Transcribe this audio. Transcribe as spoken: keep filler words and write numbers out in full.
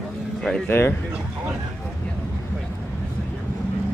Right there.